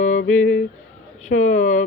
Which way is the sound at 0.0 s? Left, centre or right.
Left.